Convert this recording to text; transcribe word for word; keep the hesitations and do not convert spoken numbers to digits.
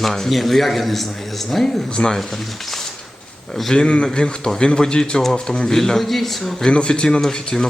Ні, ну як я не знаю? Я знаю. Знаєте. Він, він хто? Він водій цього автомобіля. Він водій цього. Він офіційно, неофіційно.